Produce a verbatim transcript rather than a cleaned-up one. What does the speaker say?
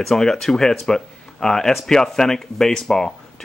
It's only got two hits, but uh, S P Authentic Baseball.